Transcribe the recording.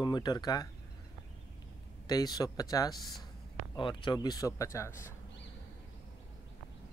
Metre का 2350 और 2450।